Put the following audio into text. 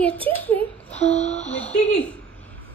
अच्छी है। मिट्टी की।